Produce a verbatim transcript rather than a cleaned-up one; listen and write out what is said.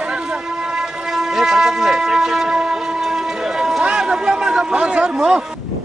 Sir.